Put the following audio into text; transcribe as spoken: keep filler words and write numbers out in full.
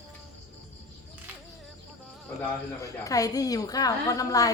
ประดาที่เราก็อยาก ใครที่หิวข้าวก็น้ำลาย